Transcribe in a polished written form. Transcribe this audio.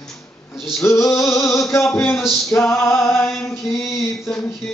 I just look up in the sky and keep them here.